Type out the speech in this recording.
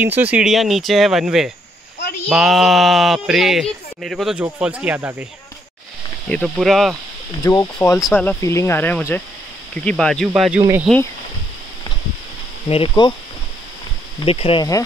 300 सीढ़ियाँ नीचे है वन वे। बाप रे, मेरे को तो जोग फॉल्स की याद आ गई। ये तो पूरा जोग फॉल्स वाला फीलिंग आ रहा है मुझे, क्योंकि बाजू बाजू में ही मेरे को दिख रहे हैं।